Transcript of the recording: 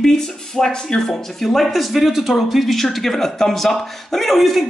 Beats Flex earphones. If you like this video tutorial, please be sure to give it a thumbs up. Let me know what you think.